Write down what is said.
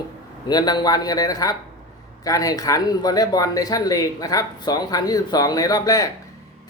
เงินรางวัลกันเลยนะครับ การแข่งขันวอลเลย์บอลเนชั่นลีกนะครับ 2022 ในรอบแรก